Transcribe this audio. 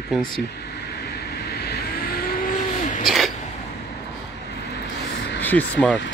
You can see. She's smart.